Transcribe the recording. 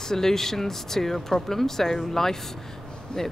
Solutions to a problem, so life,